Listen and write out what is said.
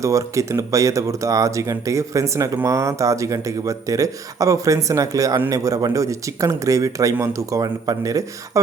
Work ಇತ್ತುಂಡು ಬಯ್ಯದ ಪೊರ್ತು 6 ಗಂಟೆಗೆ friends ನಕ್ಲು ಮಾತ 6 ಗಂಟೆಗೆ ಬತ್ತೆರ್. ಅಪಗ ಫ್ರೆಂಡ್ಸ್ ನಕ್ಲು ಅಣ್ಣೆ ಪೂರ ಪಂಡೆ ಒಂಜಿ chicken gravy try ಮಂತೂಕ ಪಂಡೆರ್.